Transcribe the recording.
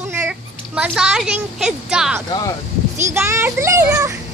Owner massaging his dog. See you guys later.